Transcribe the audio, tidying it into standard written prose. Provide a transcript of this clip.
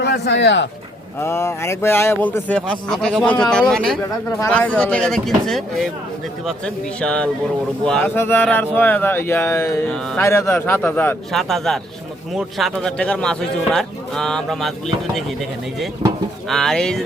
আরেক ভাই আয়া বলতেছে 5000 টাকা বলছে, তার মানে 5000 টাকাতে কিনছে। এই দেখতে পাচ্ছেন বিশাল বড় বড় বোয়াল। 5000 আর 6000, 4000, 7000। 7000, মোট 7000 টাকার মাছ হয়েছে ওনার। আমরা মাছগুলি একটু দেখি, দেখেন এই যে, আর এই যে।